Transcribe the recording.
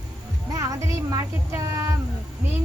ভাই, আমাদের এই মার্কেটটা মেইন।